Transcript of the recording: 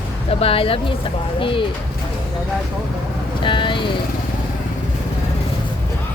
สบายแล้วพี่ เราได้โต๊ะแล้ว ใช่